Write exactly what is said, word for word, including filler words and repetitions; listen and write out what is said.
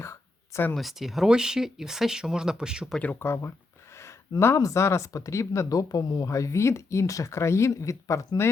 Цінностей, гроші і все, що можна пощупати руками. Нам зараз потрібна допомога від інших країн, від партнерів.